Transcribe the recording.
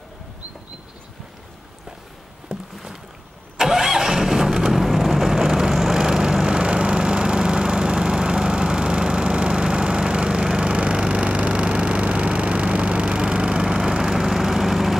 (no speech)